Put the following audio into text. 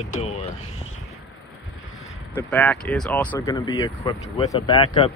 Door. The back is also going to be equipped with a backup